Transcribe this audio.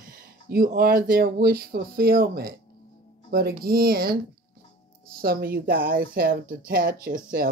You are their wish fulfillment. But again, some of you guys have detached yourself.